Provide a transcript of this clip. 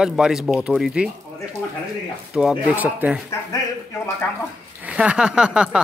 आज बारिश बहुत हो रही थी, तो आप देख सकते हैं।